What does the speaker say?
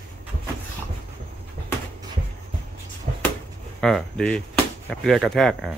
เออดีจับเรือกระแทก